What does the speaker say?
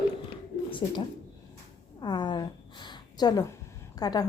সেটা। আর চলো কাটা।